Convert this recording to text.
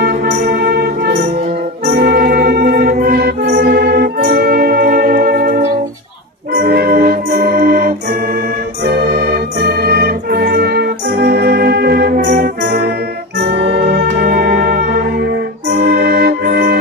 (no speech)